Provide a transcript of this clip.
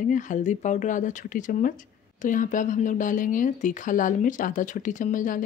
हल्दी पाउडर आधा छोटी चम्मच। तो यहाँ पे अब हम लोग डालेंगे तीखा लाल मिर्च आधा छोटी चम्मच डालेंगे।